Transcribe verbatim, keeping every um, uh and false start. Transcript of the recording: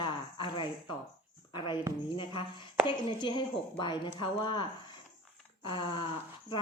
อะไรต่ออะไรอย่างนี้นะคะ เช็ค energy ให้ หก ใบนะคะว่า อ่า